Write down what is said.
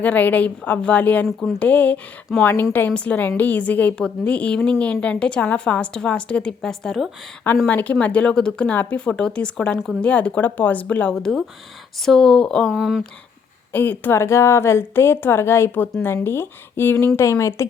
Ride అవ్వాలి అనుకుంటే morning టైమ్స్లో రండి, ఈజీగా అయిపోతుంది. ఈవినింగ్ ఏంటంటే చాలా ఫాస్ట్గా తిప్పేస్తారు. అండ్ మనకి మధ్యలో ఒక దుక్కున ఆపి ఫోటో తీసుకోవడానికి ఉంది, అది కూడా పాసిబుల్ అవ్వదు. సో త్వరగా వెళ్తే త్వరగా అయిపోతుందండి. ఈవినింగ్ టైం అయితే.